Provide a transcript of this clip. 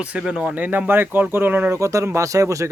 71। এই নাম্বারে কল করে অনলাইন কথা বাসায় বসে।